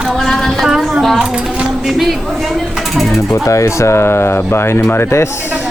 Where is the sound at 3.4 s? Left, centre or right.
Left.